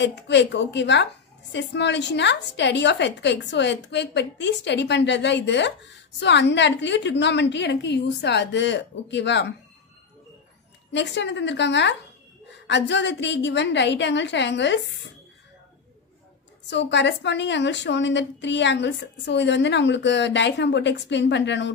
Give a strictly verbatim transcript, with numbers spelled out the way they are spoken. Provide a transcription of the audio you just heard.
Earthquake, ஓகேவா? சிஸ்மாலஜினா study of earthquake. So earthquake பற்றி study பண்ணுறது தான் இது. ஸோ அந்த இடத்துலையும் ட்ரிக்னாமெட்ரி எனக்கு யூஸ் ஆகுது, ஓகேவா? நெக்ஸ்ட் என்ன தந்திருக்காங்க? Observe the three given right angle triangles. So corresponding angle shown in the three angles. So இது வந்து நான் உங்களுக்கு டயக்ராம் போட்டு எக்ஸ்பிளைன் பண்ணுறேன்.